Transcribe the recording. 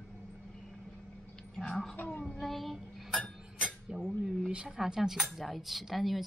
然后嘞，鱿鱼沙茶酱其实只要1匙，但是因为。